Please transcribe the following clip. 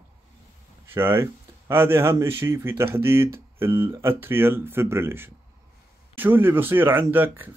شايف؟ هذا اهم إشي في تحديد ال atrial fibrillation. شو اللي بيصير عندك؟